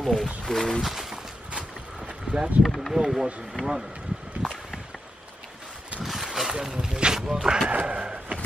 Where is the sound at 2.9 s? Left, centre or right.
Centre.